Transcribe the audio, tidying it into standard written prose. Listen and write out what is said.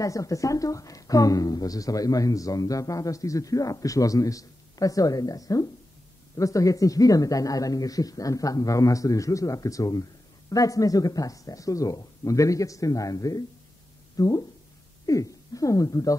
Da ist auch das Handtuch. Komm. Das ist aber immerhin sonderbar, dass diese Tür abgeschlossen ist. Was soll denn das, hm? Du wirst doch jetzt nicht wieder mit deinen albernen Geschichten anfangen. Warum hast du den Schlüssel abgezogen? Weil's mir so gepasst hat. So, so. Und wenn ich jetzt hinein will? Du? Ich. Du darfst.